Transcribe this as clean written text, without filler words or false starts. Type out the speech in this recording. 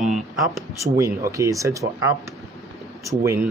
Aptowind. Okay, search for Aptowind.